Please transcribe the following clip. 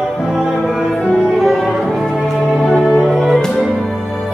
Highway for our God.